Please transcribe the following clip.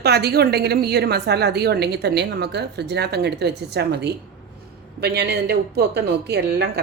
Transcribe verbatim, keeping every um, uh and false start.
അപ്പോൾ അധികം ഉണ്ടെങ്കിലും ഈ ഒരു മസാല അധികം ഉണ്ടെങ്കിൽ തന്നെ നമുക്ക് ഫ്രിഡ്ജിനകത്ത് അങ്ങ് എടുത്ത് വെച്ചാൽ മതി. അപ്പം ഞാൻ ഇതിന്റെ ഉപ്പുമൊക്കെ നോക്കി എല്ലാം.